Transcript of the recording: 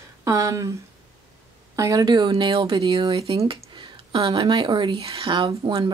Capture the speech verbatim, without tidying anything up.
Um, I gotta do a nail video, I think. Um, I might already have one, but